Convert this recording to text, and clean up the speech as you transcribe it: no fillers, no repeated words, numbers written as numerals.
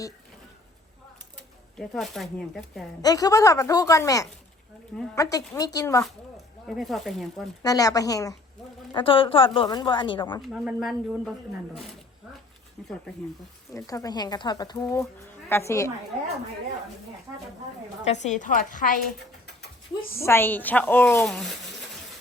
เดี๋ยวทอดปลาแห้งจักจาน เอ้ยคือมาทอดปลาทูก่อนแม่ มันจะมีกินบ่ เดี๋ยวไปทอดปลาแห้งก่อน นั่นแหละปลาแห้งนะแล้วทอดโดดมันบ่อันนี้หรอกมั้ง มันอยู่บ่นั่นดอกไม่ทอดปลาแห้งก่อน เดี๋ยวทอดปลาแห้งกับทอดปลาทูกะสิ ใหม่แล้วใหม่แล้วอันนี้แม่ข้าจะพาไป กะสีทอดไข่ใส่ชะอม